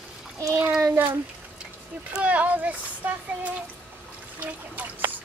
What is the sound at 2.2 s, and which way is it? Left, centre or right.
Speech, right.